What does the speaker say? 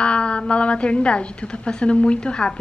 A mala maternidade, então tá passando muito rápido.